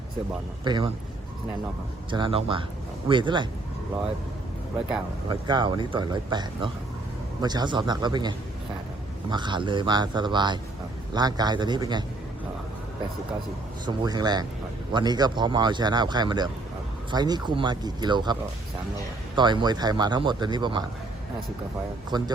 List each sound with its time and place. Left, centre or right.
0.6 s speech: centre
2.0 s speech: centre
5.3 s speech: centre
13.8 s speech: centre
19.4 s speech: centre
22.1 s speech: centre